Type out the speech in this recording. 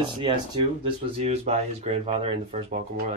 This is the S2. This was used by his grandfather in the First Balkan War.